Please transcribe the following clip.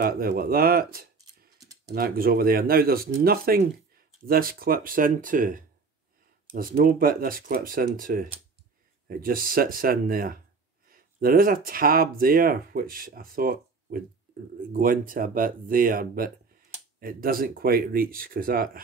That there like that, and that goes over there. Now there's nothing this clips into. There's no bit this clips into. It just sits in there. There is a tab there which I thought would go into a bit there, but it doesn't quite reach because